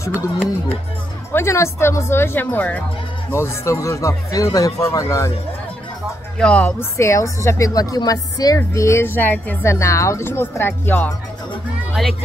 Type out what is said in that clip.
Do mundo. Onde nós estamos hoje, amor? Nós estamos hoje na Feira da Reforma Agrária. E ó, o Celso já pegou aqui uma cerveja artesanal. Deixa eu mostrar aqui, ó. Olha aqui.